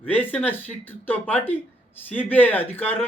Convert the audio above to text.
వేసిన సిట్తో పాటు సిబిఐ అధికారులు.